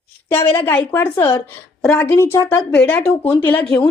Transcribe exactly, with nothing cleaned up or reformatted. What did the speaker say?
त्यावेळेला गायकवाड सर रागिणीच्या हातात बेड्या ठोकून तिला घेऊन.